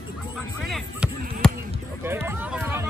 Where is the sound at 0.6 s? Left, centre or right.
Centre.